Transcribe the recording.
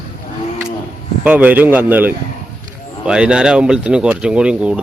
ഇപ്പോൾ വരും കന്നുകൾ. വൈകുന്നേരം ആകുമ്പോഴത്തേനും കുറച്ചും കൂടിയും കൂടുതൽ.